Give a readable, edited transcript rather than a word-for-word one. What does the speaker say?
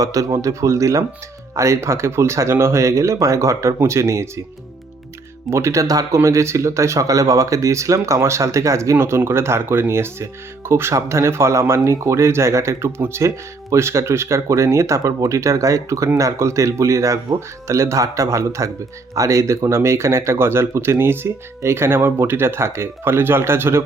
গর্তের মধ্যে ফুল দিলাম। আর এর ফাঁকে ফুল সাজানো হয়ে গেলে মায়ের ঘরটার পুঁছে নিয়েছি। বটিটার ধার কমে গেছিলো, তাই সকালে বাবাকে দিয়েছিলাম, কামারশাল থেকে আজকে নতুন করে ধার করে নিয়ে এসছে। খুব সাবধানে ফল আমান্নি করে জায়গাটা একটু পুছে পরিষ্কার টরিষ্কার করে নিয়ে তারপর বটিটার গায়ে একটুখানি নারকল তেল বুলিয়ে রাখবো, তাহলে ধারটা ভালো থাকবে। আর এই দেখুন, আমি এইখানে একটা গজাল পুঁতে নিয়েছি, এইখানে আমার বটিটা থাকে, ফলে জলটা ঝরে।